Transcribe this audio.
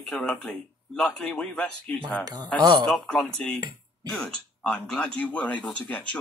Her ugly. Luckily we rescued her. And stop Grunty. Good. I'm glad you were able to get your